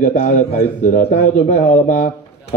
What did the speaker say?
大家的台词了，大家有准备好了吗？